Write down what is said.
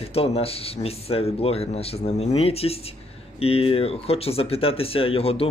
Хто наш місцевий блогер, наша знаменитість. І хочу запитатися його думку.